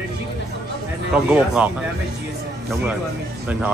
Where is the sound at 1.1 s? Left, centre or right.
Centre.